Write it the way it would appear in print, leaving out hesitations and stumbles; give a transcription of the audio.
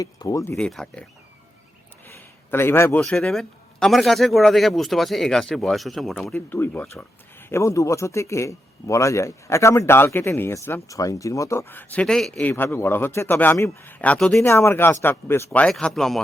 ফুল দিতেই থাকে। তাহলে এইভাবে বসিয়ে দেবেন। আমার গাছের গোড়া দেখে বুঝতে পারছেন এই গাছটির বয়স হচ্ছে মোটামুটি 2 বছর, এবং 2 বছর থেকে বলা যায় একটা আমি ডাল কেটে নিয়ে এসেছিলাম 6 ইঞ্চির মতো, সেটাই এইভাবে বড় হচ্ছে। তবে আমি এতদিনে আমার গাছটা বেশ কয়েক হাত লম্বা।